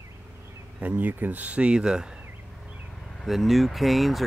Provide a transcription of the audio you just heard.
And you can see the new canes are